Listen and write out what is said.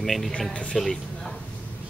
Mainly drink Caerphilly.